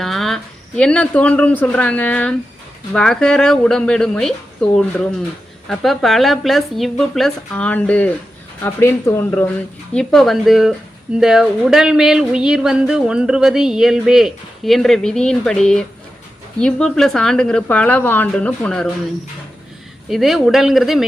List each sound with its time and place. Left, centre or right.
0.0 s a sound: centre
0.8 s speech: centre
20.1 s speech: centre